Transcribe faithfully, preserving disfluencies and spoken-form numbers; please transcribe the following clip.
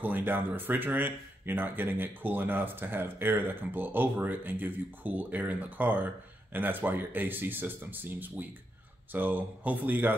Cooling down the refrigerant, you're not getting it cool enough to have air that can blow over it and give you cool air in the car, and that's why your A C system seems weak. So hopefully you guys